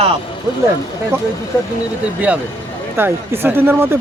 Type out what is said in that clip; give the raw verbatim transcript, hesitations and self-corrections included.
বুঝলেন, এটা দু চার দিনের ভিতরে বিয়াবে। তাই কিছুদিনের মধ্যে।